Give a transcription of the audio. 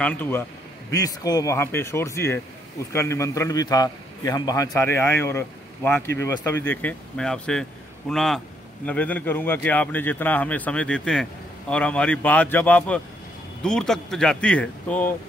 शांत हुआ। 20 को वहाँ पे षोडशी है, उसका निमंत्रण भी था कि हम वहाँ सारे आएँ और वहाँ की व्यवस्था भी देखें। मैं आपसे पुनः निवेदन करूँगा कि आपने जितना हमें समय देते हैं और हमारी बात जब आप दूर तक जाती है तो।